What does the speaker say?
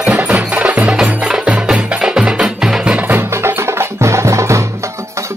(no speech)